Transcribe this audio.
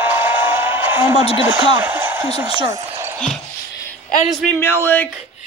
I'm about to get a cop. Police officer. And it's me, Melik.